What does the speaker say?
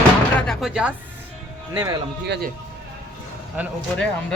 আমরা দেখো জাস্ট নেমে গেলাম, ঠিক আছে? আর উপরে আমরা।